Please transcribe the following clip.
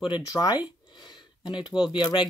Put it dry, and it will be a